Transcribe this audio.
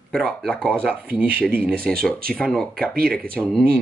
Però la cosa finisce lì, nel senso, ci fanno capire che c'è un